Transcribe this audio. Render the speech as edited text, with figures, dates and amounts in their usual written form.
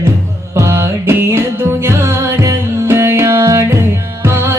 പാടിയതു ഞാനങ്ങയാണ്.